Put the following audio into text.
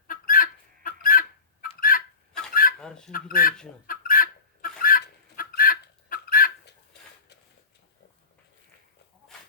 Karışır gider içine.